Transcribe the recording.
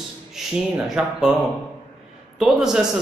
China, Japão. Todas essas